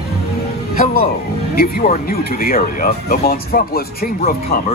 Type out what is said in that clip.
Hello. If you are new to the area, the Monstropolis Chamber of Commerce.